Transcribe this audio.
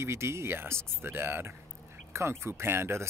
DVD? Asks the dad. Kung Fu Panda, the